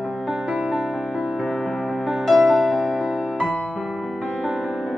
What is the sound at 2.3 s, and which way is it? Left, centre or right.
Music, centre.